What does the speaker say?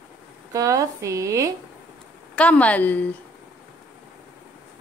क से कमल।